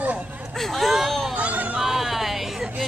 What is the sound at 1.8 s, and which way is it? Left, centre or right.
Speech, centre.